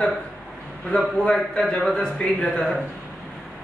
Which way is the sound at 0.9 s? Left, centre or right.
Centre.